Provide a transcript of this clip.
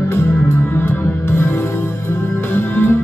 (no speech)